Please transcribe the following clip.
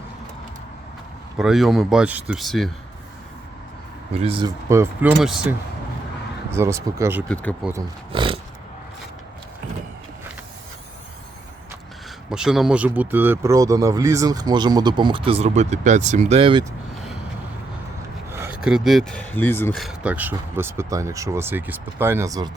Пройоми бачите всі в пленочці. Зараз покажу під капотом. Машина може бути продана в лізинг, можемо допомогти зробити 5-7-9. Кредит, лізинг, так що без питань. Якщо у вас є якісь питання, звертайтеся.